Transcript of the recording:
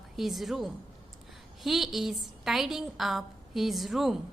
His room. He is tidying up his room.